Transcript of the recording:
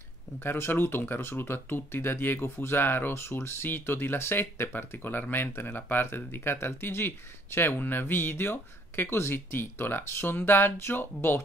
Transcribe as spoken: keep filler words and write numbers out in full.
Un caro saluto, un caro saluto a tutti da Diego Fusaro. Sul sito di La Sette, particolarmente nella parte dedicata al T G, c'è un video che così titola: Sondaggio boccia.